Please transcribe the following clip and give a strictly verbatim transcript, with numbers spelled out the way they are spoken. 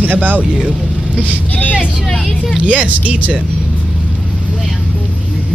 About you. Okay, should I eat it? Yes, eat it.